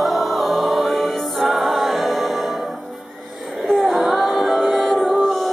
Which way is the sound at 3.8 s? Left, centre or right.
Centre.